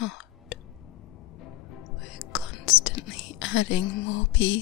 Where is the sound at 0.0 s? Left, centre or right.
Left.